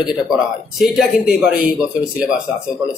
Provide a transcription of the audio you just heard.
যেটা করা হয়, সেইটা কিন্তু এবার এই বছরের সিলেবাস আছে। ওখানে।